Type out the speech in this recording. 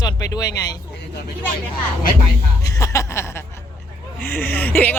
จนไปด้วยไง พี่แบงค์เลยค่ะ ไม่ไปค่ะ พี่เบก